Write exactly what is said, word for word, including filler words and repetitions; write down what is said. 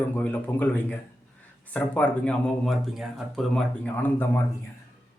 கோவிலில் பொங்கல் வைங்க. சிறப்பாக இருப்பீங்க, அமோகமாக இருப்பீங்க, அற்புதமாக இருப்பீங்க, ஆனந்தமாக இருப்பீங்க.